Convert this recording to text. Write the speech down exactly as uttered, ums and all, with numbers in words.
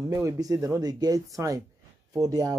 Men wey be say they no dey get time for their.